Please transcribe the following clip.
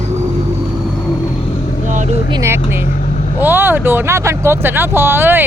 รอดูพี่แน็กนี่ โอ้ โดดมาพันกบสันเอาพอเอ้ย